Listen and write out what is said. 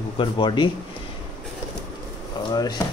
Cooker body और।